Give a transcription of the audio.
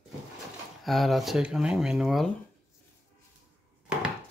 আর আছে এখানে ম্যানুয়াল।